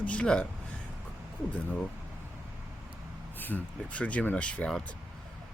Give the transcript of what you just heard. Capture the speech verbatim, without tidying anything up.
Źle. Kurde, no. Hmm, jak przychodzimy na świat,